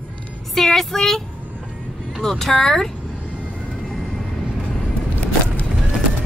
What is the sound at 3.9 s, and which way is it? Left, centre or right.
Vehicle, centre.